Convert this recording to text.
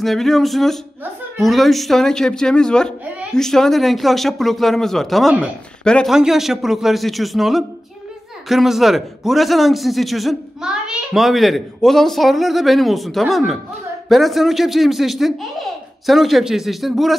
Ne biliyor musunuz? Nasıl? Burada 3 tane kepçemiz var. Evet. 3 tane de renkli ahşap bloklarımız var, tamam mı? Berat, hangi ahşap blokları seçiyorsun oğlum? Kırmızı. Kırmızıları. Buğra, sen hangisini seçiyorsun? Mavi. Mavileri. O zaman sarılar da benim olsun, tamam mı? Olur. Berat, sen o kepçeyi mi seçtin? Evet. Sen o kepçeyi seçtin. Buğra,